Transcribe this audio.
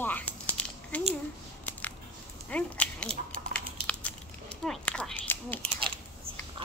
Yeah, I know. I'm kind of. Oh my gosh, I need help.